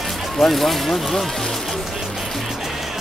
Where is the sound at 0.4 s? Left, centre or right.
Centre.